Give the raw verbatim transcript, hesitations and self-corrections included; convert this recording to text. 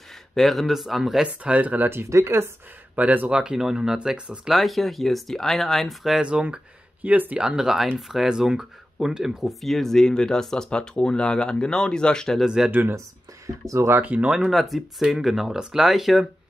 Während es am Rest halt relativ dick ist. Bei der Zoraki neunhundertsechs das gleiche. Hier ist die eine Einfräsung, hier ist die andere Einfräsung und im Profil sehen wir, dass das Patronenlager an genau dieser Stelle sehr dünn ist. Zoraki neunhundertsiebzehn genau das gleiche.